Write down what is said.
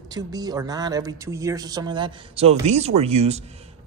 to be or not, every 2 years or something like that. So if these were used,